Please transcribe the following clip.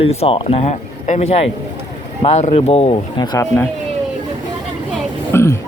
รือเสาะนะฮะ เอ้ยไม่ใช่ มารือโบนะครับนะ